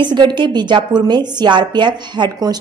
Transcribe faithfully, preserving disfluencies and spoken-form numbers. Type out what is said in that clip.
छत्तीसगढ़ के बीजापुर में C R P F head.